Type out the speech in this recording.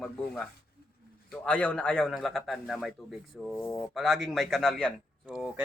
Magbunga. So ayaw na ayaw ng lakatan na may tubig. So palaging may kanal yan. So